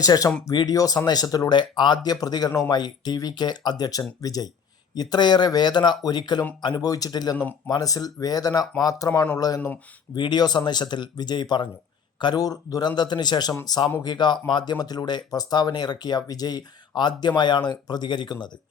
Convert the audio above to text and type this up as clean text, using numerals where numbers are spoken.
ശേഷം വീഡിയോ സന്ദേശത്തിലൂടെ ആദ്യ പ്രതികരണവുമായി TVK അധ്യക്ഷൻ വിജയ്. ഇത്രയേറെ വേദന ഒരിക്കലും അനുഭവിച്ചിട്ടില്ലെന്നും മനസ്സിൽ വേദന മാത്രമാണുള്ളതെന്നും വീഡിയോ സന്ദേശത്തിൽ വിജയ് പറഞ്ഞു. കരൂർ ദുരന്തത്തിന് ശേഷം സാമൂഹിക മാധ്യമത്തിലൂടെ പ്രസ്താവനയിറക്കിയ വിജയ് ആദ്യമായാണ് പ്രതികരിക്കുന്നത്.